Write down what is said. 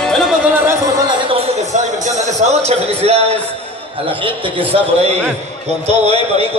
Bueno, pues toda la raza, pues toda la gente bonita que se está divirtiendo en esta noche. Felicidades a la gente que está por ahí con todo, por ahí.